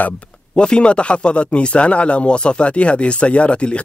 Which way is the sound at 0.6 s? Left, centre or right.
Left.